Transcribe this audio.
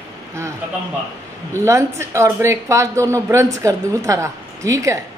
हाँ। खत्म बात। लंच और ब्रेकफास्ट दोनों ब्रंच कर दूँ थारा, ठीक है?